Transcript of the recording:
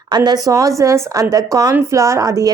அந்த சாசஸ், அந்த கார்ன்ஃப்ளவர் அது.